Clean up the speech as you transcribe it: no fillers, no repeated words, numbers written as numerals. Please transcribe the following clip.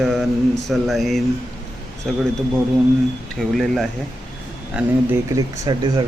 Saline सगळं इथं भरून ठेवलेलं आहे आणि देखरेखसाठी सगळं.